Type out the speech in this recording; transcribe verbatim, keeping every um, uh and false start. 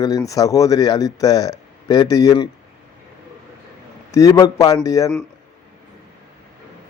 சகோதரி அளித்த பேட்டியில், தீபக் பாண்டியன்.